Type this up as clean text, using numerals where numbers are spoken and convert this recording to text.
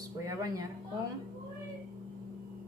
Voy a bañar con